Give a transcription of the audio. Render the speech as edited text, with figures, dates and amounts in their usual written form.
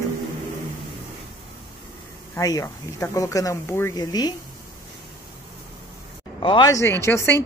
Aí, ó, ele tá colocando hambúrguer ali. Ó, gente, eu sentei.